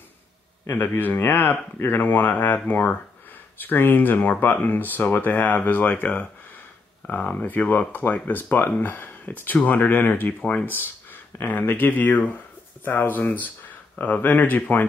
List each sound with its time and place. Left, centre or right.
0.7 s speech: left